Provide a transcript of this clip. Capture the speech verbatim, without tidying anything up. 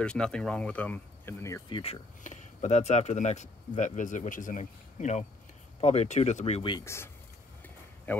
There's nothing wrong with them in the near future. But that's after the next vet visit, which is in a, you know, probably a two to three weeks. And